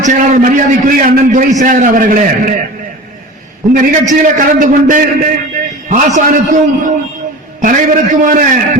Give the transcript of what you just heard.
செயலாளர் மரியாதைக்குரிய அண்ணன் துரைசேகர் அவர்களே, இந்த நிகழ்ச்சியில கலந்து கொண்டு ஆசானுக்கும் தலைவருக்குமான